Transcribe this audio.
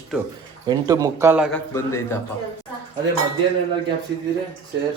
ಎಷ್ಟು 8:45 ಆಗಕ್ಕೆ ಬಂದೈತಪ್ಪ. ಅದೇ ಮಧ್ಯಾಹ್ನ ಎಲ್ಲ ಗ್ಯಾಪ್ಸ್ ಇದ್ದಿದ್ರೆ.